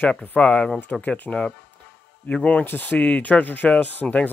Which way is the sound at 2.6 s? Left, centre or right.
Left.